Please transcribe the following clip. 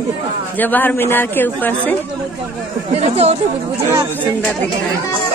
जवाहर मीनार के ऊपर से सुंदर दिख रहा है।